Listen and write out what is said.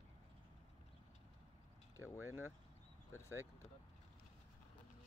Qué buena. Perfecto.